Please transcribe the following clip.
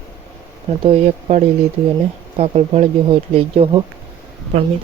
પણ તો એક પાડી લીધું એને પાકલ ભળી ગયો હોય એટલે ગયો હો. પણ મિત્રો.